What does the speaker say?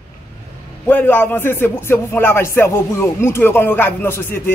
Pou ede yo avanse, se pou fè yon lavaj sèvo pou yo, moutre yo kòman yo ka viv nan sosyete.